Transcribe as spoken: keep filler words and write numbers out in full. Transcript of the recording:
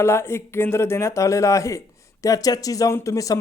एक केंद्र देण्यात आलेलं आहे, त्याच्याशी जाऊन तुम्ही.